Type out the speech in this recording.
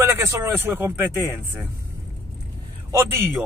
Quelle che sono le sue competenze. Oddio.